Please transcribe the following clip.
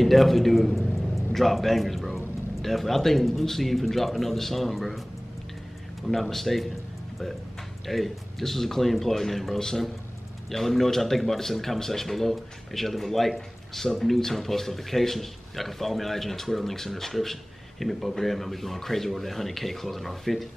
Definitely do drop bangers, bro. Definitely. I think Lucy even dropped another song, bro, if I'm not mistaken. But hey, this was a clean plug in, bro. Simple. Y'all let me know what y'all think about this in the comment section below. Make sure you leave a like, sub new, turn on post notifications. Y'all can follow me on IG and Twitter, links in the description. Hit me up over there, man. We going crazy over that 100K, closing on 50.